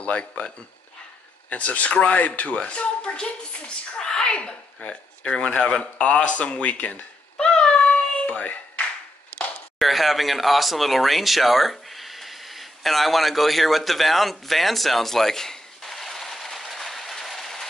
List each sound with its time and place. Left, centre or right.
0.0 s speech: left
1.5 s speech: left
2.1 s speech: left
2.4 s speech: left
7.3 s cat: left
8.3 s a sound: left
9.8 s speech: centre
14.5 s a sound: centre